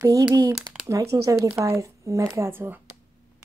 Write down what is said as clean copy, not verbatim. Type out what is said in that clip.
Baby 1975 Mechagodzilla.